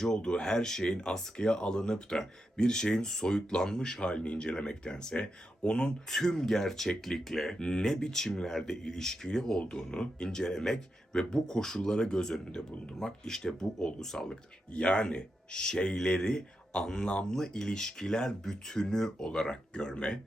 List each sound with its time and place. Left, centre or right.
0.2 s speech: centre
4.0 s speech: left; by 14.3 s centre
14.7 s speech: left